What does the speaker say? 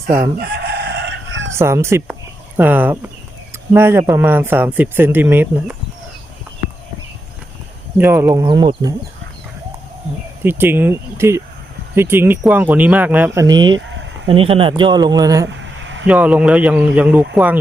30น่าจะประมาณ30เซนติเมตรนะ ย่อลงทั้งหมดนะ ที่จริงนี่กว้างกว่านี้มากนะครับ อันนี้ขนาดย่อลงแล้วนะ ย่อลงแล้วยังดูกว้าง